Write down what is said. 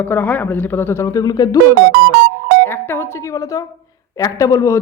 করা হয়। আমরা জানি পদার্থ ধর্মকে এগুলোকে দুভাগে ভাগ করা হয়। একটা হচ্ছে কি বলতো, একটা বলবো।